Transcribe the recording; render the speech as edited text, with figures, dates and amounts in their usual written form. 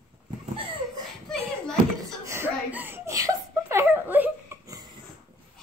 Please like and subscribe. Yes, apparently.